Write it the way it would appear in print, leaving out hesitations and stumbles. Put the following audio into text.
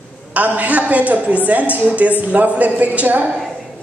I'm happy to present you this lovely picture.